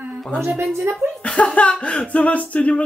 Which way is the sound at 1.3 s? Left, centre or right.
Centre.